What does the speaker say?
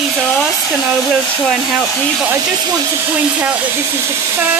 Please ask and I will try and help you, but I just want to point out that this is the first